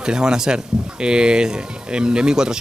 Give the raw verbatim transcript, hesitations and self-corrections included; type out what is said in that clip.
Que las van a hacer. Eh, en de mil cuatrocientos.